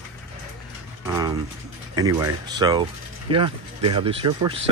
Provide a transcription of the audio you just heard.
Anyway, so yeah, they have these here for